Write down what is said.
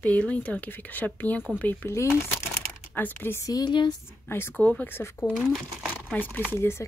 Pelo, então aqui fica a chapinha com babyliss, as presilhas, a escova, que só ficou uma, mais presilhas.